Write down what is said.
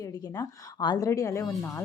ಅಡುಗೆನ ಆಲ್ರೆಡಿ ಅಲ್ಲೇ ಒಂದು 4.